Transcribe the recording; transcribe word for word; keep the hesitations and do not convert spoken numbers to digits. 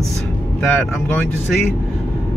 That I'm going to see.